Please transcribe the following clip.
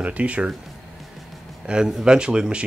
In a t-shirt. And eventually the machine